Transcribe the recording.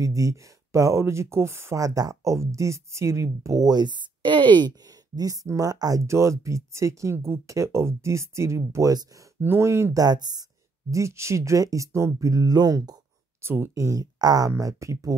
Be the biological father of these three boys. Hey, this man has just be taking good care of these three boys, knowing that these children is not belong to him. Ah, my people.